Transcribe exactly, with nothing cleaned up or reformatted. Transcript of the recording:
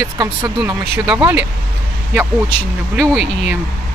Детском саду нам еще давали. Я очень люблю и...